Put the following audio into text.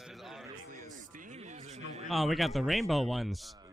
Oh, we got the rainbow ones.